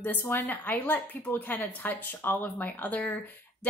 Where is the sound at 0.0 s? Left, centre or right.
Left.